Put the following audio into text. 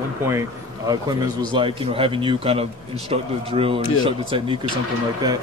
One point, Clemens was like, having you kind of instruct the drill or instruct the technique or something like that.